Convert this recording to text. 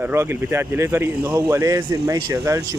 الراجل بتاع الدليفري ان هو لازم ما يشغلش.